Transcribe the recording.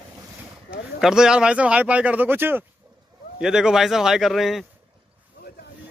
कर दो यार भाई साहब, हाई पाई कर दो कुछ। ये देखो भाई साहब हाई कर रहे हैं।